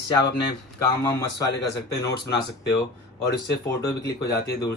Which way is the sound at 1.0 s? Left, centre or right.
Centre.